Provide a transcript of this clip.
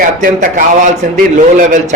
అత్యంత కావాల్సింది లో లెవెల్.